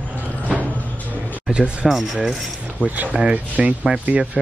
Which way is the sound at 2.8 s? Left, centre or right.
Right.